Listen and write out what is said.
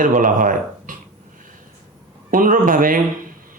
বলা হয়। অনুরূপভাবে।